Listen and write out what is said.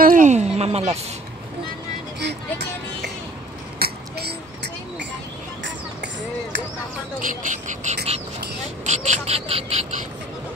Mama love.